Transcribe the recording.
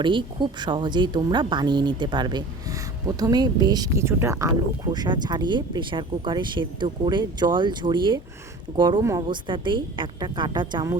ঘরেই খুব সহজেই তোমরা বানিয়ে নিতে পারবে। প্রথমে বেশ কিছুটা আলু খোসা ছাড়িয়ে প্রেশার কুকারে সেদ্ধ করে জল ঝরিয়ে গরম অবস্থাতেই একটা কাঁটা চামচ।